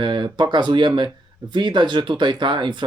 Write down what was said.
Pokazujemy. Widać, że tutaj ta infrastruktura.